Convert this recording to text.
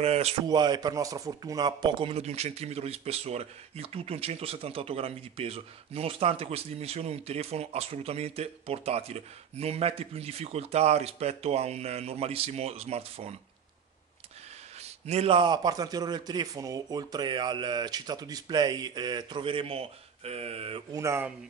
Sua e per nostra fortuna poco meno di un centimetro di spessore, il tutto in 178 grammi di peso. Nonostante queste dimensioni è un telefono assolutamente portatile, non mette più in difficoltà rispetto a un normalissimo smartphone. Nella parte anteriore del telefono, oltre al citato display, troveremo una